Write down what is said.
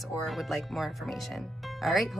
or would like more information. All right.